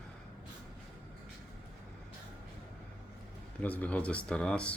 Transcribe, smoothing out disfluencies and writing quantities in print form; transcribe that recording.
Teraz wychodzę z tarasu.